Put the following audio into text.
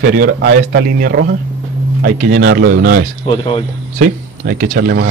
Inferior a esta línea roja, hay que llenarlo de una vez. Otra vuelta. Sí, hay que echarle más.